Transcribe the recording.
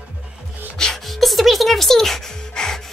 This is the weirdest thing I've ever seen.